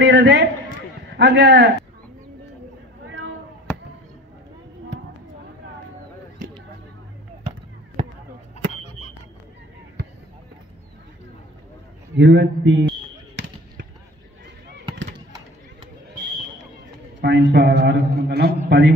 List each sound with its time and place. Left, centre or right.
0.0 s a man's voice: right
3.1 s a sound: right
12.2 s a man's voice: right
17.2 s a man's voice: right